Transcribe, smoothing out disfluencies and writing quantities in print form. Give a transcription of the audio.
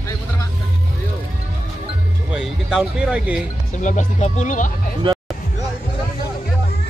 Ayo putar, Pak. Ayo. Wah, iki tahun piro iki? 1930, Pak.